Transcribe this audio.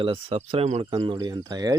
ಎಲ್ಲ ಸಬ್ಸ್ಕ್ರೈಬ್ ಮಾಡ್ಕೊಂಡು ನೋಡಿ ಅಂತ ಹೇಳಿ.